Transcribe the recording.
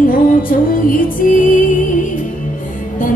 我早已知。但。